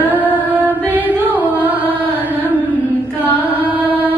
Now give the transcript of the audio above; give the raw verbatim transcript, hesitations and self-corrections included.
रब दो आलम का।